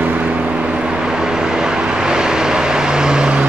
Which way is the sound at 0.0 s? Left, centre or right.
Right.